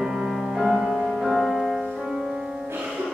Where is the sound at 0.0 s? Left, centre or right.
Centre.